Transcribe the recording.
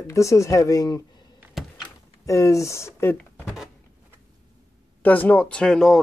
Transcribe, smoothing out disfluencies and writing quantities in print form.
This is having is it does not turn on.